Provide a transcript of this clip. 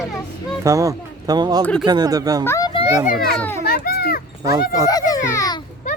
Tamam. Tamam, al bir tane de ben vereceğim. Al, at şunu.